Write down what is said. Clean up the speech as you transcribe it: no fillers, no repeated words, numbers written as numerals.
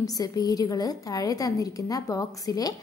പേരുകൾ താഴെ തന്നിരിക്കുന്ന ബോക്സിലെ.